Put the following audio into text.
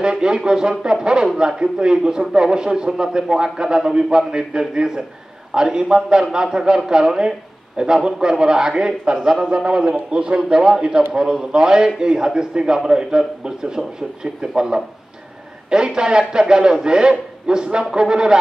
এই গোসলটা ফরজ না, কিন্তু এই গোসলটা অবশ্যই সুন্নাতে মুআক্কাদা, নবী পাক নির্দেশ দিয়েছেন। আর ইমানদার না থাকার কারণে দাফন করবার আগে তার জানাজা নামাজ এবং গোসল দেওয়া এটা ফরজ নয়। এই হাদিস থেকে আমরা এটা বুঝতে শিখতে পারলাম। এইটা একটা গেল যে ইসলাম কবুলের।